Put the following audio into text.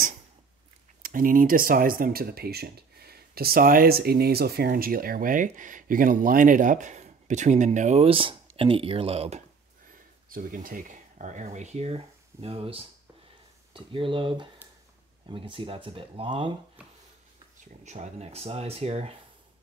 And you need to size them to the patient. To size a nasopharyngeal airway, you're going to line it up between the nose and the earlobe. So we can take our airway here, nose to earlobe, and we can see that's a bit long. So we're going to try the next size here.